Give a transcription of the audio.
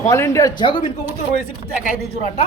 হল্যান্ডের Jacobin কবুতর রয়েছে, একটু দেখাই দিই জোড়াটা।